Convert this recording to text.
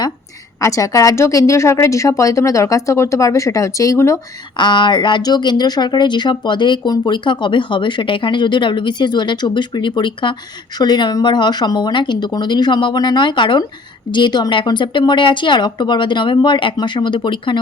আচ্ছা, রাজ্য কেন্দ্রীয় সরকারের যেসব পদে তোমরা দরখাস্ত করতে পারবে সেটা হচ্ছে এইগুলো। আর রাজ্য ও কেন্দ্রীয় সরকারের যেসব পদে কোন পরীক্ষা কবে হবে সেটা এখানে, যদিও WBCS 2024 প্রিলি পরীক্ষা 16 নভেম্বর হওয়ার সম্ভাবনা, কিন্তু কোনোদিনই সম্ভাবনা নয়, কারণ যেহেতু আমরা এখন সেপ্টেম্বরে আছি আর অক্টোবর বাদে নভেম্বর, এক মাসের মধ্যে পরীক্ষা।